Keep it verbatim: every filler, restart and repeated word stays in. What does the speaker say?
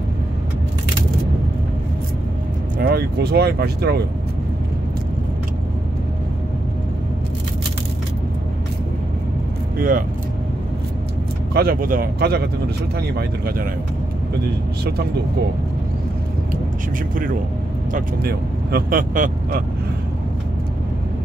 아, 이 고소하니 맛있더라고요. 이게 과자보다, 과자 같은 거는 설탕이 많이 들어가잖아요. 근데 설탕도 없고 심심풀이로 딱 좋네요.